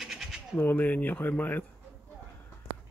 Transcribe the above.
Но он ее не поймает.